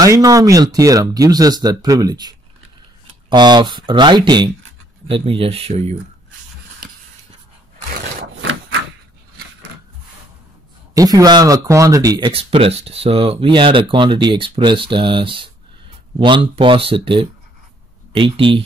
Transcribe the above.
Binomial theorem gives us that privilege of writing. Let me just show you. If you have a quantity expressed, so we had a quantity expressed as 1 positive 80